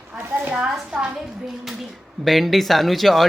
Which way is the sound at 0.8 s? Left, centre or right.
Centre.